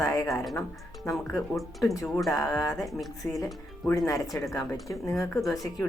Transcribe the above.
ആയ കാരണം നമുക്ക് ഒട്ടും ചൂടാകാതെ മിക്സിയിൽ ഉഴുന്നരച്ചെടുക്കാൻ പറ്റും. നിങ്ങൾക്ക് ദോശയ്ക്ക്.